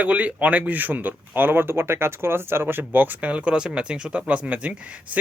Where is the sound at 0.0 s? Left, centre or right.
Right.